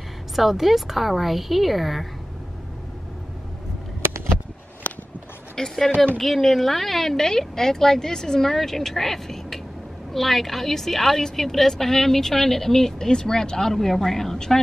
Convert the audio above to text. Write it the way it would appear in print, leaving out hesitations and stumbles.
So this car right here, instead of them getting in line, they act like this is merging traffic. Like, you see all these people that's behind me trying to, I mean, it's wrapped all the way around, trying